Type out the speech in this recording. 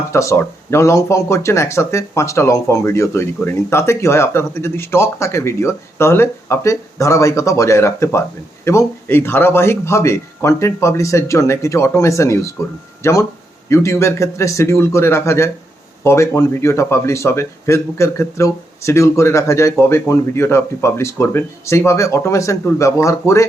5টা শর্ট, যেমন long form করছেন, একসাথে 5টা long form video তৈরি করে নিন। তাতে কি হয়, আপনার হাতে যদি স্টক থাকে ভিডিও, তাহলে আপনি ধারাবাহিকতা বজায় রাখতে পারবেন। এবং এই ধারাবাহিকভাবে কন্টেন্ট পাবলিশের জন্য কিছু অটোমেশন ইউজ করুন। যেমন ইউটিউবের ক্ষেত্রে শিডিউল করে রাখা যায় কবে কোন ভিডিওটা পাবলিশ হবে, ফেসবুকের ক্ষেত্রেও শিডিউল করে রাখা যায় কবে কোন ভিডিওটা আপনি পাবলিশ করবেন। সেইভাবে অটোমেশন টুল ব্যবহার করে।